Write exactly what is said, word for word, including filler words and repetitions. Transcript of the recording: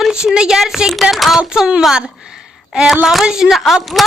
İçinde gerçekten altın var. E, lavın içinde atla.